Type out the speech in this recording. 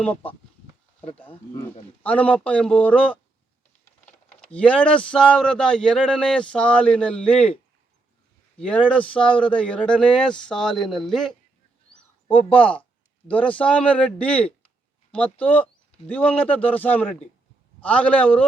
ಹನುಮಪ್ಪ, ಕರೆಕ್ಟಾ? ಹನುಮಪ್ಪ ಎಂಬುವರು 2002ನೇ ಸಾಲಿನಲ್ಲಿ, 2002ನೇ ಸಾಲಿನಲ್ಲಿ ಒಬ್ಬ ದೊರೆಸ್ವಾಮಿ ರೆಡ್ಡಿ ಮತ್ತು ದಿವಂಗತ ದೊರೆಸ್ವಾಮಿ ರೆಡ್ಡಿ ಆಗಲೇ ಅವರು.